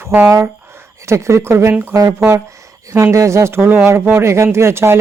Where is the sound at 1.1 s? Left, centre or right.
Right.